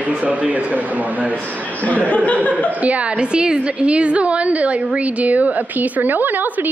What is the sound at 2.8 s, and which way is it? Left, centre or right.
Speech, right.